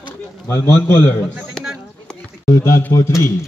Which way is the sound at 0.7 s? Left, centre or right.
Left.